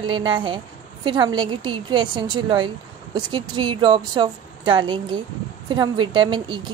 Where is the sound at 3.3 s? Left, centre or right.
Centre.